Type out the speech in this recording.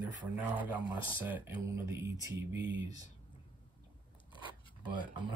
For now, I got my set in one of the ETBs, but I'm gonna